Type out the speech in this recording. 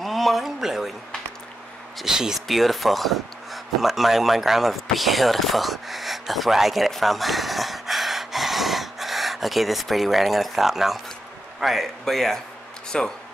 Mind-blowing. She's beautiful. My grandma's beautiful. That's where I get it from. Okay, this is pretty weird. I'm gonna stop now. Alright, but yeah. So,